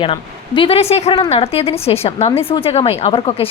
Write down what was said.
വിവരശേഖരണം നടത്തിയതിനു ശേഷം നന്ദി സൂചകമായി അവർക്കൊക്കെ.